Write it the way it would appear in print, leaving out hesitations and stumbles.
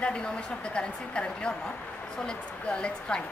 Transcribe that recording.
The denomination of the currency currently or not. So let's try.